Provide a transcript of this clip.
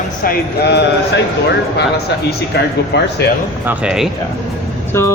Side door para sa easy cargo parcel. Okay. Yeah. So,